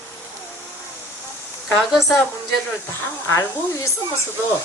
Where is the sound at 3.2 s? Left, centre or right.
Left.